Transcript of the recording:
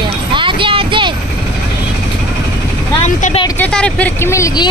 आजे आजे राम ते बैठ जा, तारे फिर की मिल गई।